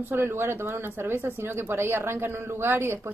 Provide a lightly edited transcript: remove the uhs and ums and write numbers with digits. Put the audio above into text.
Solo lugar a tomar una cerveza, sino que por ahí arrancan un lugar y después